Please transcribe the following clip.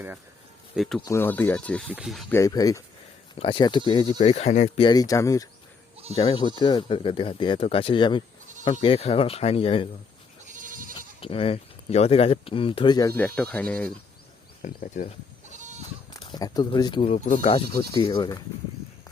না, একটু পুরো অর্ধেক যাচ্ছে। পেয়ারি ফেয়ারি গাছে এত পেরেছি, পেয়ারি খাই না। পেয়ারি জামির জামির ভর্তি দেখাতে এত গাছে জামির, কারণ পেয়ারি খাওয়া এখন খায়নি জামির। মানে জগতে গাছে ধরেছে একটাও খাইনি। গাছে এত ধরেছে কি বলবো, পুরো গাছ ভর্তি এবারে।